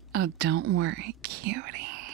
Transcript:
Oh, don't worry, cutie.